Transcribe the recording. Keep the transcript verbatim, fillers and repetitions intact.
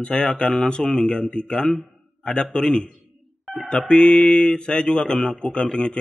Saya akan langsung menggantikan adaptor ini. Tapi saya juga akan melakukan pengecekan.